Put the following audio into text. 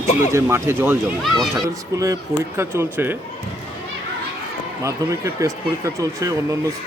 ছিল যে মাঠে জল জমে বর্ষা। স্কুলে পরীক্ষা চলছে, মাধ্যমিকের টেস্ট পরীক্ষা চলছে, অন্যান্য।